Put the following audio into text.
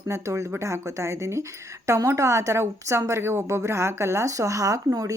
ತೊಳೆದ್ಬಿಟ್ಟು ಹಾಕೋತಾ ಇದ್ದೀನಿ. ಟೊಮೊಟೊ ಆ ಥರ ಉಪ್ಪು ಸಾಂಬಾರಿಗೆ ಒಬ್ಬೊಬ್ರು ಹಾಕಲ್ಲ, ಸೊ ಹಾಕಿ ನೋಡಿ.